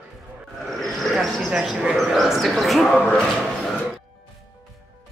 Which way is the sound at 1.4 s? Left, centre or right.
Centre.